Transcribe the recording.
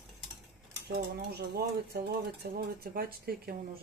Все, воно вже ловиться, ловиться, ловиться. Бачите, яке воно вже.